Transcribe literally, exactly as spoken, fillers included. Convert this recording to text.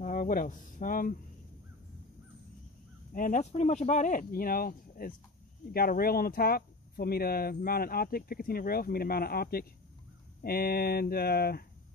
Uh, what else? Um, and that's pretty much about it. You know, it's got a rail on the top for me to mount an optic, Picatinny rail for me to mount an optic, and uh,